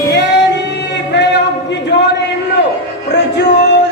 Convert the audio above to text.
ಏನೇ ಪ್ರಯೋಗ್ಯ ಜ್ವಾಲೆಯನ್ನು.